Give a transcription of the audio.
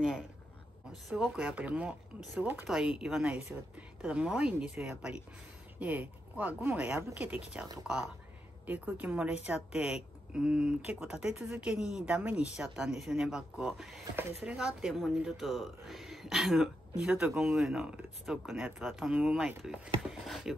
ね、すごくやっぱりもすごくとは言わないですよ。ただ脆いんですよ、やっぱり。で、ここはゴムが破けてきちゃうとかで、空気漏れしちゃって、結構立て続けにダメにしちゃったんですよね、バッグを。で、それがあって、もう二度とゴムのストックのやつは頼むまいという。